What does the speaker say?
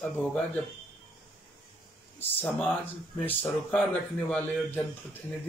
तब होगा जब समाज में सरोकार रखने वाले और जनप्रतिनिधि।